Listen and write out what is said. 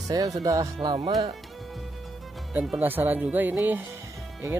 Saya sudah lama dan penasaran juga ini ingin.